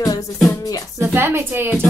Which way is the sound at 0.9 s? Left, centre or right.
Right.